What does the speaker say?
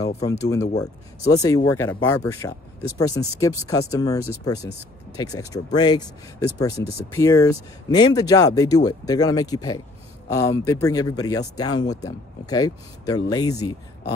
From doing the work. So let's say you work at a barber shop. This person skips customers. This person takes extra breaks. This person disappears. Name the job, they do it. They're gonna make you pay. They bring everybody else down with them, okay? They're lazy.